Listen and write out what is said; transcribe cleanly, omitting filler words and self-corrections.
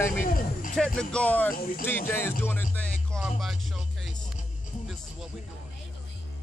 Techniguard DJ is doing their thing, Car and Bike Showcase. This is what we doing.